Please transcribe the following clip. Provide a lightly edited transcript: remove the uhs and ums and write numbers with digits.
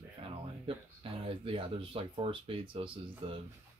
Fan only. Yep. And yeah, there's like 4 speeds, so this is the